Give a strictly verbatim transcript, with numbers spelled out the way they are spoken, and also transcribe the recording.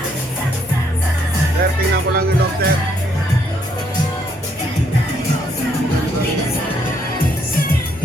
Sir, tingnan ko lang yung loob, sir.